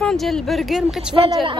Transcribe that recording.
Fan ديال البرجر، ما بقيتش fan ديال.